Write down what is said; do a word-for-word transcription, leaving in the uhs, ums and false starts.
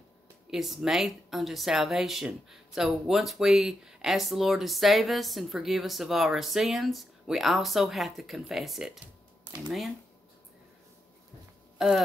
is made unto salvation. So once we ask the Lord to save us and forgive us of all our sins, we also have to confess it. Amen. Uh,